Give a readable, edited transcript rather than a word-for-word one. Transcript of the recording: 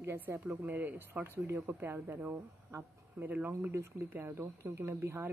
जैसे आप लोग मेरे शॉर्ट्स वीडियो को प्यार दे रहे हो, आप मेरे लॉन्ग वीडियोस को भी प्यार दो, क्योंकि मैं बिहार।